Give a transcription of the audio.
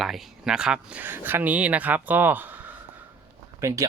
นะครับคันนี้นะครับก็ เป็นเกียร์